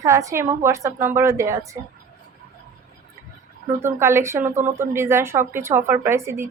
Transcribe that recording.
আছে এবং হোয়াটসঅ্যাপ নাম্বারও দেওয়া আছে। নতুন কালেকশন, নতুন নতুন ডিজাইন, সব কিছু অফার প্রাইসে দিচ্ছি।